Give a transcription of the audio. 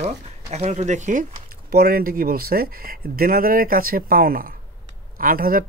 এখন একটু দেখি পরের এন্ট্রি কি বলছে। দেনাদারের কাছে পাওনা 8,000।